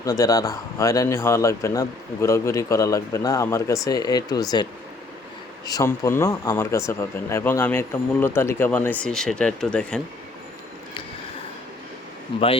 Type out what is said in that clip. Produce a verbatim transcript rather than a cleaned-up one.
আপনাদের আর হয়রানি হওয়া লাগবে না, ঘোরাঘুরি করা লাগবে না। আমার কাছে এ টু জেড সম্পূর্ণ আমার কাছে পাবেন। এবং আমি একটা মূল্য তালিকা বানাইছি, সেটা একটু দেখেন ভাই।